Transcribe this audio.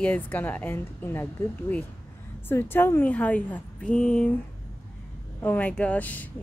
Year is gonna end in a good way. So tell me how you have been. Oh my gosh.